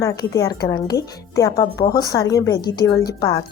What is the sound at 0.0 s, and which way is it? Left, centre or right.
Speech, centre.